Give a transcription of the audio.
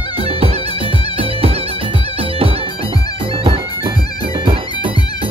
(no speech)